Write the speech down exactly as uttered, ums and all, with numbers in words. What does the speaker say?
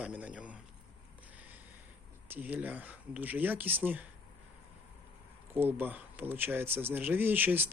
На ньому. Тігеля дуже якісні. Колба виходить з нержавіючої.